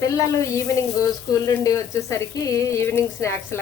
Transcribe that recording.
పిల్లలు evening school నుండి వచ్చేసరికి ఈవినింగ్ స్నాక్స్.